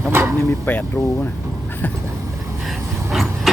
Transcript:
ทั้งหมดนี่มี8รูนะ